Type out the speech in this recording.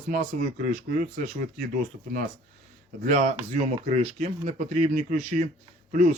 Пластмасовою кришкою, це швидкий доступ у нас для зйому кришки, не потрібні ключі. Плюс